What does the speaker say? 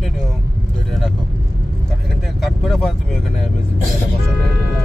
রাখো, কারণ এখান থেকে কাট করে পরে তুমি এখানে মিউজিক বসাও।